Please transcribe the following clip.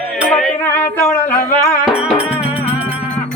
వచ్చిన తోడలవ్వా.